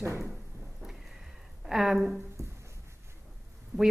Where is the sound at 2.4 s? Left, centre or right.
Right.